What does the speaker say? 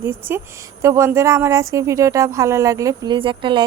দিচ্ছি। তো বন্ধুরা, আমার আজকে ভিডিওটা ভালো লাগলে প্লিজ একটা লাইক।